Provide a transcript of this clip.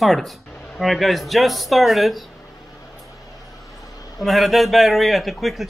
Started. Alright guys, just started. When I had a dead battery, I had to quickly